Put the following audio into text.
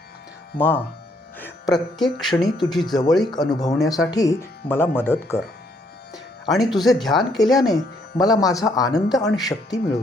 मा, प्रत्येक क्षणी तुझी जवळीक अनुभवण्यासाठी मला मदत कर आणि तुझे ध्यान केल्याने मला माझा आनंद आणि शक्ती मिळू.